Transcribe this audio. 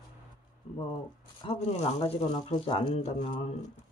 뭐 화분이 망가지거나 그러지 않는다면.